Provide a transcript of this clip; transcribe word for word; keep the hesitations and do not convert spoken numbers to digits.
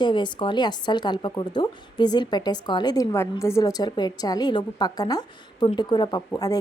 వేసుకోవాలి, అస్సలు కలపకూడదు. విజిల్ పెట్టేసుకోవాలి. దీన్ని వన్ విజిల్ వచ్చే వరకు వెయిట్ చేయాలి. ఈలోపు పక్కన పుంటికూర పప్పు అదే.